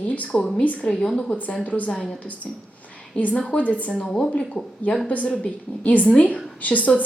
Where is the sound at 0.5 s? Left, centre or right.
Left.